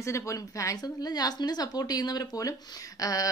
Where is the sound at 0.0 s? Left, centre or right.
Left.